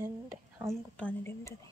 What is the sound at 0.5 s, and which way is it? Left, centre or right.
A woman's voice, centre.